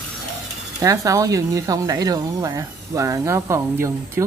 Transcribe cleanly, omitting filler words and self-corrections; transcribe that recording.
Cá sấu dường như không đẩy được các bạn, và nó còn dừng trước.